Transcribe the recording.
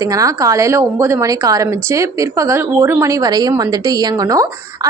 காலையில் 9 மணிக்கு ஆரம்பித்து பிற்பகல் 1 மணி வரையும் வந்துட்டு இயங்கணும்.